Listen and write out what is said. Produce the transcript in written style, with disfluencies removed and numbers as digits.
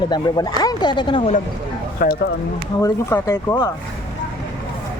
November 1. Ay, ang katay ko nahulog. Kaya ko, nahulog yung katay ko.